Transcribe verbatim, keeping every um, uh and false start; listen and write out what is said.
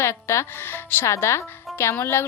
একটা সাদা। কেমন লাগলো?